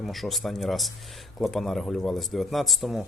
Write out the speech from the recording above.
Що останній раз клапана регулювались в 19-му.